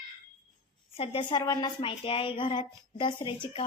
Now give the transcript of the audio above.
सध्या सर्वांनाच माहिती आहे, घरात दसऱ्याची.